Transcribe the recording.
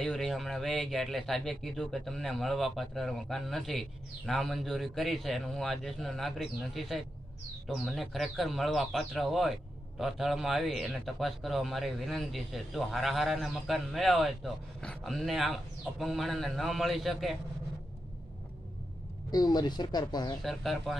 રહી હમણાં વહી ગયા એટલે સાહેબે કીધું કે તમને મળવા પાત્ર મકાન નથી, ના મંજૂરી કરી છે અને હું આ દેશનો નાગરિક નથી સાહેબ, તો મને ખરેખર મળવા પાત્ર હોય તો થળમાં આવી અને તપાસ કરવા મારી વિનંતી છે. જો હારા હારાના મકાન મળ્યા હોય તો અમને આ અપંગ માણસને ન મળી શકે? એવી મારી સરકાર પાસે. સરકાર પાસે.